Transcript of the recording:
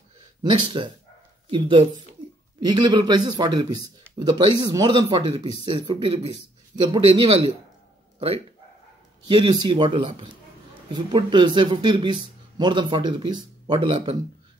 Next, if the equilibrium price is 40 rupees, if the price is more than 40 rupees, say 50 rupees, you can put any value, right? Here you see what will happen. If you put say 50 rupees more than 40 rupees, what will happen?